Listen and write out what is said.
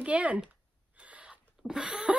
Again.